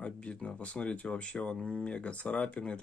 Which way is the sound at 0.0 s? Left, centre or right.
Left.